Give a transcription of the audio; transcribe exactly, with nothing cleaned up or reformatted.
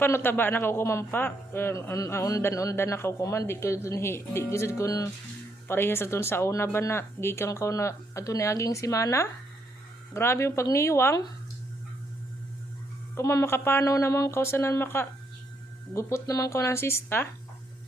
Paano taba na kaw kumampa? Uh, undan-undan na kaw kuman di ko dun hi di ko jud kun parehas aton sa una ba na gikan kaw na ato ni aging simana. Grabe yung pagniwang. Kung makapanaw naman kaw sanan maka gupot naman kaw ng sista.